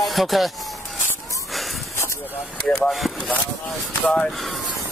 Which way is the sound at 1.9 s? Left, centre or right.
Left.